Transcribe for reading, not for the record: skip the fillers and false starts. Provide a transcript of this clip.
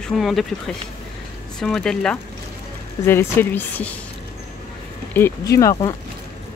Je vous montre de plus près. Ce modèle-là, vous avez celui-ci et du marron.